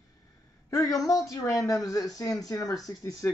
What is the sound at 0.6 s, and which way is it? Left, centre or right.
Speech, left.